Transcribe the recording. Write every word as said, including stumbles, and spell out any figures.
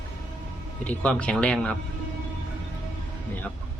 อยู่ที่ความแข็งแรงนะครับ นี่ครับ